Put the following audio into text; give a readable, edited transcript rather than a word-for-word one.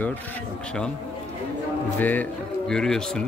Akşam ve görüyorsunuz.